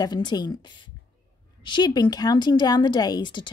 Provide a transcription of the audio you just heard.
17th. She had been counting down the days to